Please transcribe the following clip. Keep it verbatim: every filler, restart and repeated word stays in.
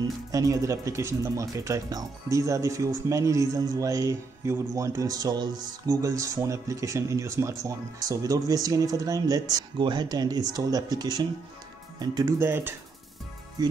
Any other application in the market right now. These are the few of many reasons why you would want to install Google's phone application in your smartphone. So without wasting any further time, let's go ahead and install the application. And to do that, you